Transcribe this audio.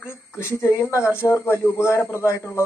കൃഷി ചെയ്യുന്ന കർഷകർക്ക് വലിയ ഉപകാരപ്രദമായിട്ടുള്ള.